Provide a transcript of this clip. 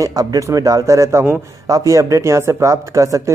Updates में डालता रहता हूँ, आप ये अपडेट यहाँ से प्राप्त कर सकते हो।